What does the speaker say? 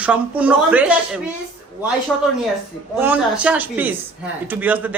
সম্পূর্ণ fresh. 50 piece Y17 নিয়ে আসছি। 50 পিস। হ্যাঁ। একটু ভিউয়ার্সদের।